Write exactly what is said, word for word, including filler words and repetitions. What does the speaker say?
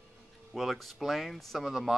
We'll explain some of the